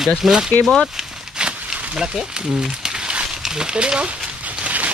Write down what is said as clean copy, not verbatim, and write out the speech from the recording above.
Gas malaki, bot. Malaki? Mm. Dito din oh.